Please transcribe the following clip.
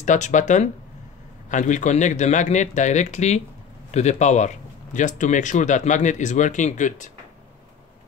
Touch button and we'll connect the magnet directly to the power, just to make sure that magnet is working good.